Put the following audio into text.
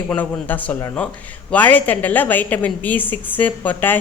உணவுன்னு தான் சொல்லணும். வாழைத்தண்டில் வைட்டமின் B6,